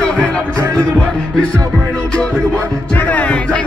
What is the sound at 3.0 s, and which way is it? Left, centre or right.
Music, left.